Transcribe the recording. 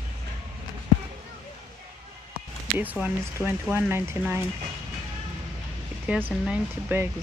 This one is 21.99. It has 90 bags.